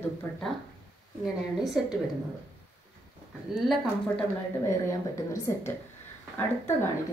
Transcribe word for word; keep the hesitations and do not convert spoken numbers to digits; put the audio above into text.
ദുപ്പട്ട. ഇങ്ങനെയാണ് ഈ സെറ്റ് വരുന്നത്. നല്ല കംഫർട്ടബിളായിട്ട് വെയർ ചെയ്യാൻ പറ്റുന്നൊരു സെറ്റ്. അടുത്ത കാണിക്കുന്നത്.